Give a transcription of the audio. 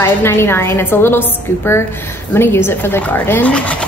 $5.99. It's a little scooper. I'm gonna use it for the garden.